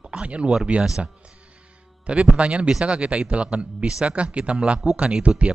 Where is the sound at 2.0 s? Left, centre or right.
Right.